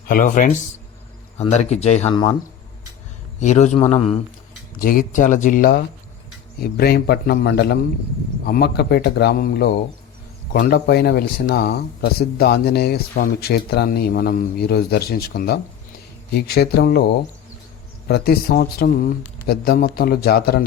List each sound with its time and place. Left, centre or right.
0.1 s speech: left
3.4 s speech: left
4.8 s speech: left